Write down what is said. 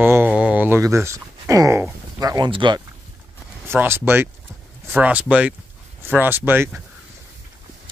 Oh, look at this. Oh, that one's got frostbite, frostbite, frostbite.